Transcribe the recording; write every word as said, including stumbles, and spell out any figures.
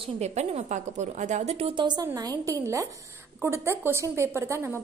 Question paper நம்ம பார்க்க போகிறோம். அதாவது டூ தௌசண்ட் நைன்டீனில் கொடுத்த கொஷின் பேப்பர் தான் நம்ம.